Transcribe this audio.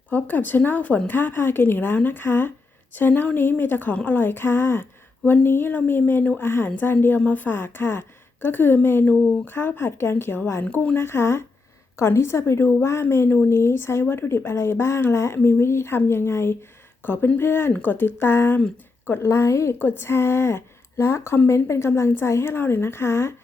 พบกับ channel ฝนข้าพากินอีกแล้วนะคะ channel นี้มีแต่ของอร่อยค่ะ วันนี้เรามีเมนูอาหารจานเดียวมาฝากค่ะ ก็คือเมนูข้าวผัดแกงเขียวหวานกุ้งนะคะ ก่อนที่จะไปดูว่าเมนูนี้ใช้วัตถุดิบอะไรบ้างและมีวิธีทำยังไง ขอเพื่อนๆ กดติดตาม กดไลค์ กดแชร์ และคอมเมนต์เป็นกำลังใจให้เราหน่อยนะคะ